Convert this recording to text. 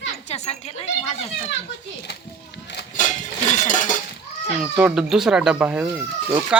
तुमच्यासाठी नाही, माझ्यासाठी. तो दुसरा डब्बा आहे होय. तो का?